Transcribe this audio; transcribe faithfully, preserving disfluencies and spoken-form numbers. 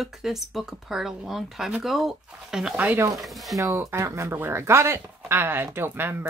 Took this book apart a long time ago, and I don't know, I don't remember where I got it. I don't remember.